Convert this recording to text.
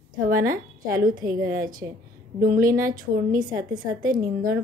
થવાના ચાલુ થઈ ગયા છે. ડુંગળીના છોડની સાથે સાથે નીંદણ.